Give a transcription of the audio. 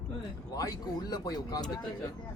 வாய்க்கு உள்ள போய் உட்காந்துட்டு.